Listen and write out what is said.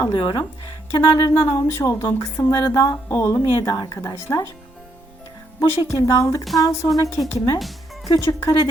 Alıyorum. Kenarlarından almış olduğum kısımları da oğlum yedi arkadaşlar. Bu şekilde aldıktan sonra kekimi küçük kare